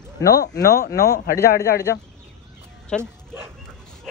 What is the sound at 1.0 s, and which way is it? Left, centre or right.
Speech, left.